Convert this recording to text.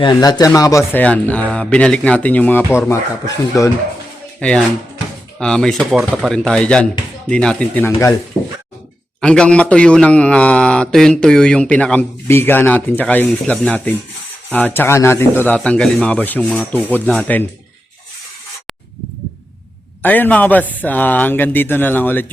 Ayan, lahat yan mga boss, ayan, binalik natin yung mga forma. Tapos yung doon, ayan, may suporta pa rin tayo dyan. Hindi natin tinanggal. Hanggang matuyo ng tuyong-tuyo yung pinakabiga natin tsaka yung slab natin. Tsaka natin to tatanggalin mga boss yung mga tukod natin. Ayun mga boss, hanggang dito na lang ulit.